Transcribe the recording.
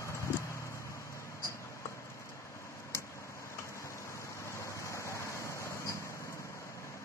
(no speech)